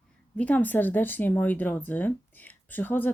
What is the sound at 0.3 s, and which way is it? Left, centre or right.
Speech, left.